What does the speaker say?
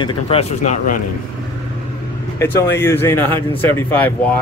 The compressor's not running. It's only using 175 watts.